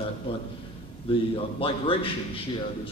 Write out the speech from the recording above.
But the migration shed is